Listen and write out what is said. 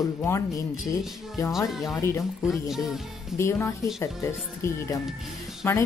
கொள்வான் என்று யார் யாரிடம் கூறியது? தேவனாகிய கர்த்தர் ஸ்திரீயிடம்.